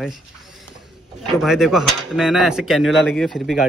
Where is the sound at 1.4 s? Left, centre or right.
Centre.